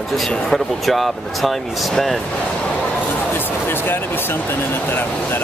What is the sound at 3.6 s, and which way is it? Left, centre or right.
Speech, left.